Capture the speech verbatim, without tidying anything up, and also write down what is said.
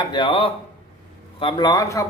เดี๋ยว ความร้อนเข้า